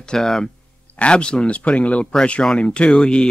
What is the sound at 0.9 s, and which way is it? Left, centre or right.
Speech, left.